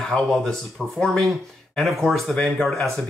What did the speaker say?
How well this is performing. And of course, the Vanguard S&P.